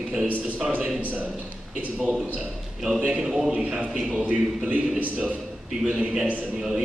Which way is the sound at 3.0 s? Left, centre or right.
Centre.